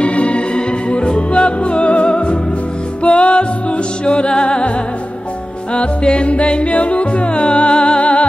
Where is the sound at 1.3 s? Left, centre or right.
Left.